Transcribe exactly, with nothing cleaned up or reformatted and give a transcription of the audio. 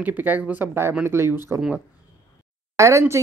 की पिकैक्स बस अब डायमंड के लिए यूज़ करूँगा। आयरन चाहिए।